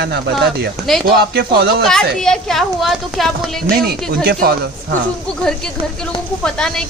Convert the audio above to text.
ना, बता दिया। वो नहीं तो आपके फॉलोअर्स उनको काट है। दिया, क्या हुआ तो क्या बोलेंगे? नहीं, उनके followers, हाँ। कुछ उनको घर के लोगों को पता नहीं।